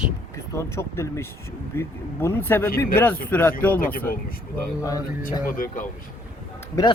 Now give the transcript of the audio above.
Piston çok delmiş. Büyük. Bunun sebebi biraz Kinder sürpriz yumurta süratli olması. gibi olmuş bu da. Vallahi billahi. Çıkmadığı kalmış. Biraz.